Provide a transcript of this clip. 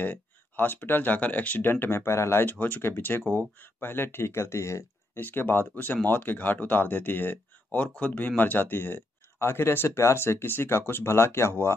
Hospital जाकर accident में paralyse हो चुके विजय को पहले ठीक करती है, इसके बाद उसे मौत के घाट उतार देती है और खुद भी मर जाती है। आखिर ऐसे प्यार से किसी का कुछ भला क्या हुआ।